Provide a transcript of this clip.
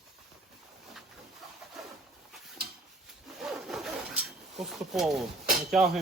Поступово натягуємо.